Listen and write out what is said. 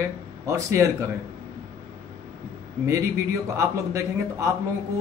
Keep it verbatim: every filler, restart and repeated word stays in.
और शेयर करें। मेरी वीडियो को आप लोग देखेंगे तो आप लोगों को।